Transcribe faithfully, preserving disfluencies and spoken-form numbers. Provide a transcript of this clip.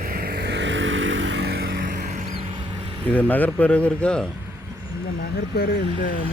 இது நகர் பேர் எதுவும் இருக்கா? இந்த நகர் பேர் இந்த.